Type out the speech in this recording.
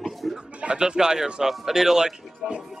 I just got here, so I need to like.